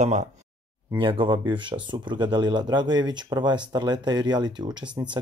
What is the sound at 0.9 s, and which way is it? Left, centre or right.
Speech, right.